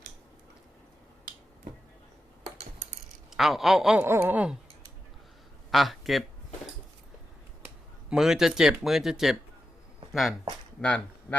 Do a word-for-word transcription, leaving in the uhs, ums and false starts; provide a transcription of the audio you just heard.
เอาเอาเอาเอาเอา อ่ะเก็บ มือจะเจ็บ มือจะเจ็บ นั่น นั่น